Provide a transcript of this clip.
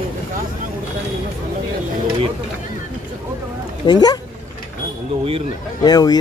எங்க? உங்க உயிர்னு. ஏன் உயிர்?